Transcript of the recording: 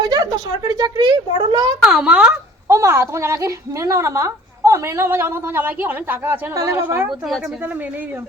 ওই যে তো সরকারি চাকরি, বড় লোক। মা, ও মা, তোমার জামাইকে মেনে নাও না মা। ও মেনে নাও মা, জানো তোমার জামাই কি অনেক টাকা আছে না, অনেক তাহলে বাবা তোমাকে সম্পত্তি আছে। আমি তাহলে মেনেই নিলাম।